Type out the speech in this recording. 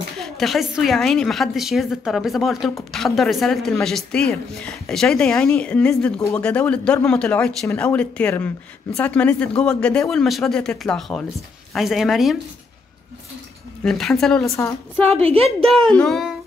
تحسوا يا عيني محدش يهز الترابيزة بقى، قلت لكم بتحضر رسالة الماجستير. جايده يا عيني نزلت جوه جداول الضرب ما طلعتش من أول الترم، من ساعة ما نزلت جوه الجداول مش راضية تطلع خالص. عايزه إيه يا مريم؟ الامتحان سهل ولا صعب؟ صعب جدا. No.